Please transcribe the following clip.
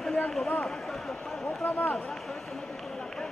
Peleando, va. Otra más.